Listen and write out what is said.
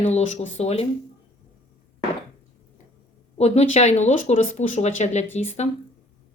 Ложку солі, 1 чайну ложку розпушувача для тіста.